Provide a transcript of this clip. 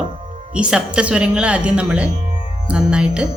ഈ സപ്തസ്വരങ്ങൾ ആദ്യം നമ്മൾ നന്നായിട്ട്